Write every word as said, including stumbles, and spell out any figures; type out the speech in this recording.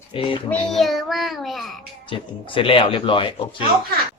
เอ๊ะถึงไหนนะ มีเยอะมากเลยอ่ะ เจ็ดเสร็จแล้วเรียบร้อย โอเค เอาผัก